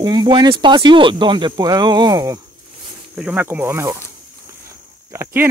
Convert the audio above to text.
Un buen espacio donde puedo... Yo me acomodo mejor. Aquí en